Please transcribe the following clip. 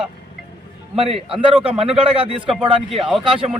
మరి అందరూ ఒక మనుగడగా తీసుకుపోవడానికి అవకాశం.